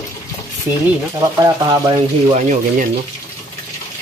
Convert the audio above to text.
Sili, no? Dapat pala pahaba yung hiwa nyo, ganyan, no?